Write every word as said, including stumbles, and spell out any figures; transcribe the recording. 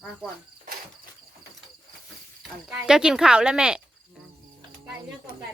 มาก่อน เจ้ากินข้าวแล้วแม่ ไก่เนี่ยก็ไก่